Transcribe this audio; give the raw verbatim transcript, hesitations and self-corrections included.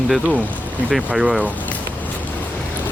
인데도 굉장히 밝아요.